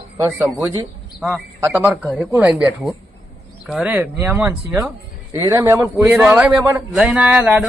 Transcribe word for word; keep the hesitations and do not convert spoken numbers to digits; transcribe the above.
પણ શંભુજી, હા. આ તમારા ઘરે કોણ આવીને બેઠું? ઘરે મહેમાન છે, હેડો. એરા મહેમાન પોલીસ વાળા મહેમાન લઈને આયા લાડવા.